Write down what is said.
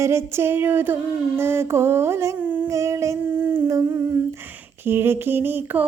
വരച്ചെഴുതുന്ന കോലങ്ങളെന്നും കിഴക്കിനി.